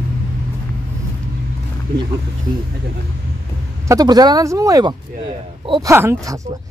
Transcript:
Satu perjalanan semua ya, Bang? Iya. Oh, pantas lah.